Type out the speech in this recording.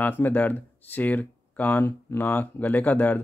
दांत में दर्द, सिर, कान, नाक, गले का दर्द।